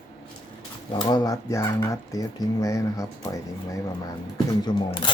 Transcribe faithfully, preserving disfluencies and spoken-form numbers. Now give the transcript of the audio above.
เราก็รัดยางรัดเทปทิ้งไว้นะครับ ปล่อยทิ้งไว้ประมาณครึ่งชั่วโมง